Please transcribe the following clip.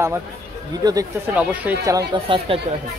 আমার ভিডিও দেখতেছেন অবশ্যই চ্যানেলটা সাবস্ক্রাইব করে রাখেন।